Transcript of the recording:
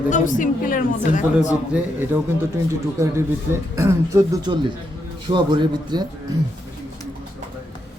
একদম সিম্পলের মধ্যে। সিম্পলের ভিতরে, এটাও কিন্তু 22 ক্যারেটের ভিতরে, 1440, 1.25 ভরির ভিতরে।